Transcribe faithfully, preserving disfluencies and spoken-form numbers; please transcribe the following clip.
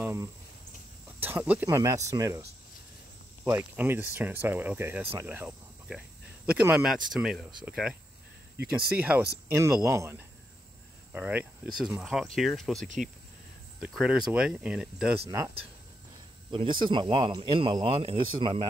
Um, look at my Matt's tomatoes. Like, let me just turn it sideways. Okay, that's not gonna help. Okay. Look at my Matt's tomatoes, okay? You can see how it's in the lawn. All right, this is my hawk here. It's supposed to keep the critters away, and it does not. I mean, this is my lawn. I'm in my lawn, and this is my